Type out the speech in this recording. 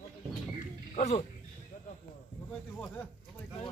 کر سو۔